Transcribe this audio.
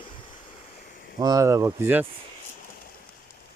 Ona da bakacağız.